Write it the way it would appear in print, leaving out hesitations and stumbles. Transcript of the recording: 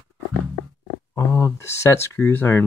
All the set screws are in